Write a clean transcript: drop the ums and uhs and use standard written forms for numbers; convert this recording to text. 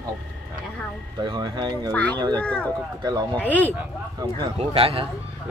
Không. Dạ không. Từ hồi hai người yêu nhau giờ có cãi lộn không? Không ha. Không có cãi hả?